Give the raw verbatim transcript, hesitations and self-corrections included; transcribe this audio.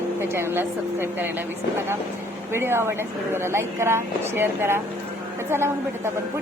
तर चॅनलला सबस्क्राईब करायला विसरू नका. व्हिडिओ आवडल्यास व्हिडिओला लाईक करा, शेअर करा. तर चला मग, भेटत आपण.